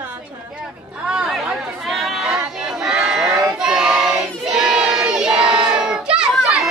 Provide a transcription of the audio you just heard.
Happy birthday to you.